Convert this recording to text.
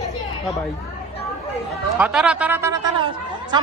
Bye-bye. O, tara, tara, tara, tara.